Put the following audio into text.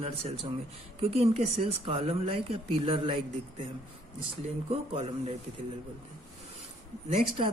Sales होंगे, क्योंकि इनके sales column like या पिलर लाइक दिखते हैं, इसलिए इनको कॉलमनर एपिथेलियल बोलते हैं। नेक्स्ट।